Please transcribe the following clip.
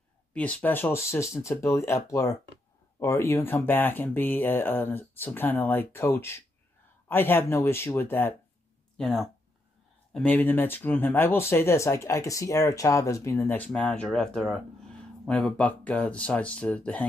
be a special assistant to Billy Eppler, or even come back and be some kind of like coach. I'd have no issue with that, you know. And maybe the Mets groom him. I will say this. I could see Eric Chavez being the next manager after whenever Buck decides to hang.